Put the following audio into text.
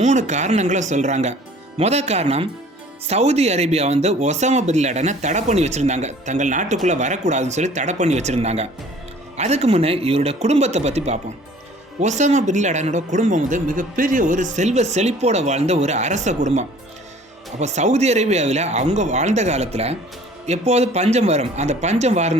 3 காரணங்களை சொல்கிறாங்க. மொதல் காரணம், சவுதி அரேபியா வந்து ஒசாமா பின் லேடனை தடை பண்ணி வச்சுருந்தாங்க. தங்கள் நாட்டுக்குள்ளே வரக்கூடாதுன்னு சொல்லி தடை பண்ணி வச்சுருந்தாங்க. அதுக்கு முன்னே இவரோட குடும்பத்தை பற்றி பார்ப்போம். ஒசாமா பின் லேடனோட குடும்பம் வந்து மிகப்பெரிய ஒரு செல்வ செழிப்போட வாழ்ந்த ஒரு அரச குடும்பம். அப்போ சவுதி அரேபியாவில் அவங்க வாழ்ந்த காலத்தில் எப்போது பஞ்சம் வரும். அந்த பஞ்சம் வர